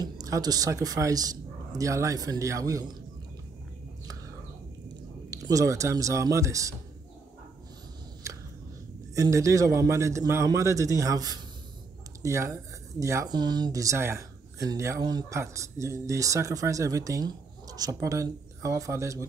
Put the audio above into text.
Had to sacrifice their life and their will. Most of the time, it's our mothers. In the days of our mother, our mother didn't have their own desire and their own path. They sacrificed everything, supported our fathers with.